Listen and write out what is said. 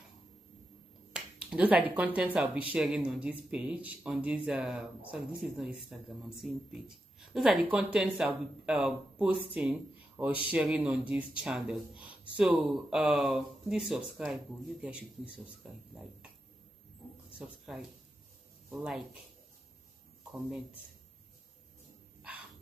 Those are the contents I'll be sharing on this page, on this, sorry, this is not Instagram, I'm seeing page. Those are the contents I'll be posting or sharing on this channel. So please subscribe. You guys should please subscribe, like, subscribe, like, comment.